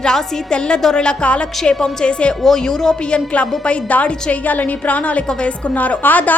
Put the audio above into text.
రాసి తెల్లదొరల కాలక్షేపం చేసే ఓ యూరోపియన్ క్లబ్పై దాడి చేయాలని ప్రణాళిక వేసుకున్నారు. ఆ